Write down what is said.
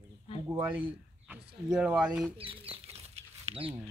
ફૂગવાળી, ઈયળવાળી ઘણી.